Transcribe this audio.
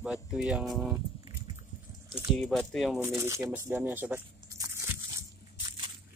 Batu yang ciri batu yang memiliki emas dalamnya sobat.